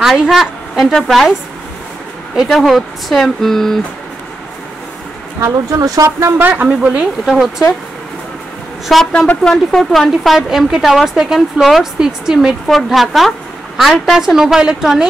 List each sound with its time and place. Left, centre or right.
0.0 s a woman's voice: centre
2.4 s speech: centre
5.7 s speech: right
6.0 s speech: right
6.4 s speech: right
7.2 s speech: centre
8.9 s speech: centre